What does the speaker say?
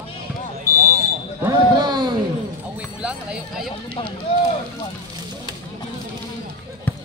4-3. Away mo lang, layo kayo.